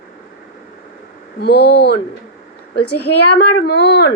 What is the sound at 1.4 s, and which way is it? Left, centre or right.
Speech, left.